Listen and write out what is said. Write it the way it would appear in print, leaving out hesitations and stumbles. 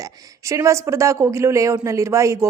ಶ್ರೀನಿವಾಸಪುರದ ಕೋಗಿಲು ಲೇಔಟ್ನಲ್ಲಿರುವ ಈ.